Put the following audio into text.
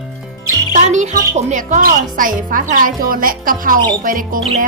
ตอนนี้ครับผมเนี่ยก็ใส่ฟ้าทลายโจรและกะเพราไปในกรงแล้